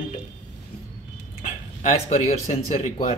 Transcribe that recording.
As per your sensor requirement.